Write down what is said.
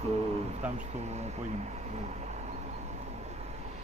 Το 7:30 το απόγευμα.